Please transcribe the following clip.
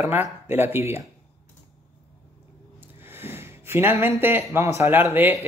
De la tibia. Finalmente vamos a hablar de